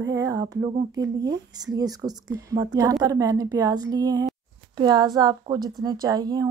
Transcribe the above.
है आप लोगों के लिए, इसलिए इसको स्किप मत करें। यहाँ पर मैंने प्याज लिए हैं। प्याज आपको जितने चाहिए हों।